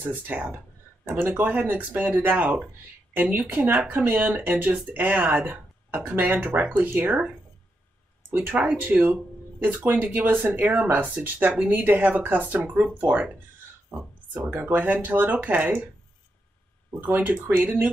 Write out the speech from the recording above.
Tab. I'm going to go ahead and expand it out, and you cannot come in and just add a command directly here. If we try to, it's going to give us an error message that we need to have a custom group for it. So we're going to go ahead and tell it okay. We're going to create a new